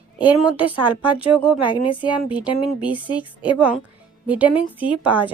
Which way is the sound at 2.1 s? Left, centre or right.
Centre.